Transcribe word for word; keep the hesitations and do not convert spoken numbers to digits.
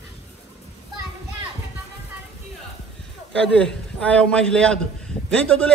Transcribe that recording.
Cadê? Ah, é o mais lerdo. Vem todo